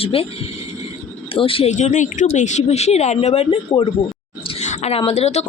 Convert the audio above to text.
আসবে, তো সেই জন্য একটু বেশি বেশি রান্নাবান্না করব। আর আমাদেরও তো।